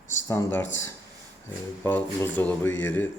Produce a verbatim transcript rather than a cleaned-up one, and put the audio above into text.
Standart e, buzdolabı yeri.